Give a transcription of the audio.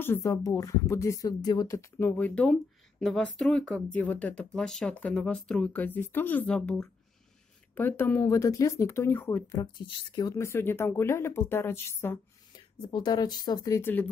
Тоже забор. Вот здесь вот, где вот этот новый дом, новостройка, где вот эта площадка, новостройка, здесь тоже забор. Поэтому в этот лес никто не ходит практически. Вот мы сегодня там гуляли 1,5 часа. За 1,5 часа встретили.